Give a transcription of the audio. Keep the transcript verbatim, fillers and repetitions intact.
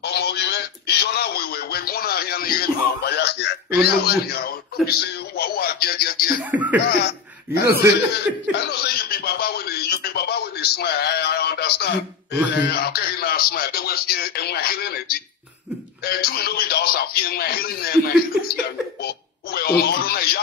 Ọmọ ìwé ìjọ́nà wèwè wẹ̀ gbọ́n náà yẹn ní ihe nọ ọba ya kìí. Ẹ yà wẹ̀ ní àwọn no be say wà wà gíẹ gíẹ gíẹ. You know say I know say you be baba with the you be baba with the smile. I I understand. Eh, okay na smile. But we fear and we hear it. Eh, two no be that house fear and we hear and we hear. We ọmọ ọdún náà.